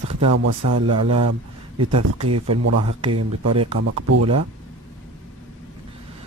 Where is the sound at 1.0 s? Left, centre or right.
Right.